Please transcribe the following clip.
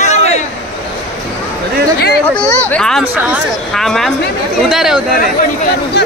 हाँ हाँ मैम, उधर है उधर है।